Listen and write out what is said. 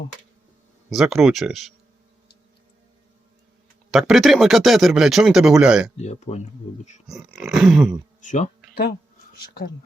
Закручуєш. Так притримай катетер, блядь, чого він тебе гуляє? Я понял, вибач. Все? Так, шикарно.